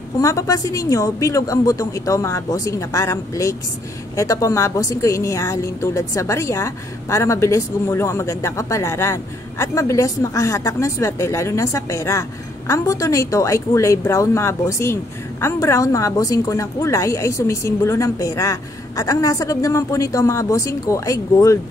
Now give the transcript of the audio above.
Kung mapapansin ninyo, bilog ang butong ito mga bossing na parang flakes. Ito po mga bossing ko inihahalin tulad sa barya para mabilis gumulong ang magandang kapalaran at mabilis makahatak ng swerte lalo na sa pera. Ang buto na ito ay kulay brown mga bossing. Ang brown mga bossing ko ng kulay ay sumisimbolo ng pera. At ang nasa loob naman po nito mga bossing ko ay gold.